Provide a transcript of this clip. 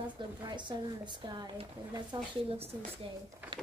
That's the bright sun in the sky, and that's how she looks to this day.